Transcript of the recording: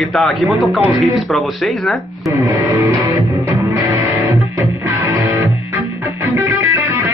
Guitarra aqui, vou tocar uns riffs pra vocês, né?